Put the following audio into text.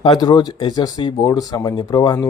આજરોજ HSC board સામાન્ય પ્રવાહનું.